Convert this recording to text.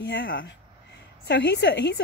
Yeah. So he's a